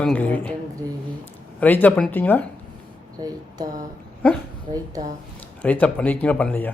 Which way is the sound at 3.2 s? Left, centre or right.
Centre.